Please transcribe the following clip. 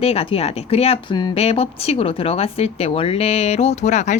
돼야 돼. 그래야 분배 법칙으로 들어갔을 때 원래로 돌아갈